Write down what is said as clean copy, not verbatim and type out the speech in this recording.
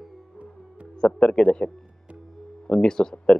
70 के दशक की, 1970।